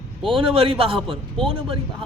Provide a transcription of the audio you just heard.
पोन बरी बाह पर, पोन बरी बाह।